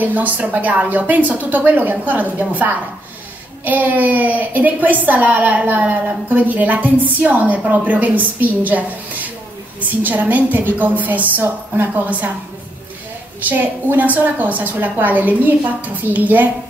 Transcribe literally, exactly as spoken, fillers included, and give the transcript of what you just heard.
Il nostro bagaglio, penso a tutto quello che ancora dobbiamo fare. E, ed è questa la, la, la, la, come dire, la tensione proprio che mi spinge. Sinceramente vi confesso una cosa, c'è una sola cosa sulla quale le mie quattro figlie